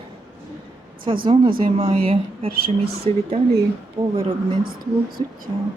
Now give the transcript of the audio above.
Ця зона займає перше місце в Італії по виробництву взуття.